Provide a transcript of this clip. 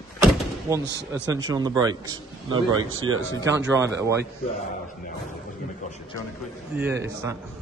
Wants attention on the brakes. No brakes, yeah, so you can't drive it away. No, it's going to cost you 200 quid. Yeah, it's that.